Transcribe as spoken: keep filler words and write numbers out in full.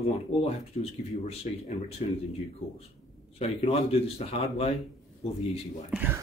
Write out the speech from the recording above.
Want, all I have to do is give you a receipt and return it in due course. So you can either do this the hard way or the easy way.